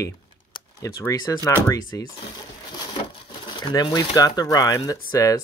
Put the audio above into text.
It's Reese's, not Reese's. And then we've got the rhyme that says,